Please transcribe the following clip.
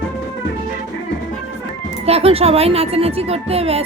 তো এখন সবাই নাচানাচি করতে ব্যস্ত।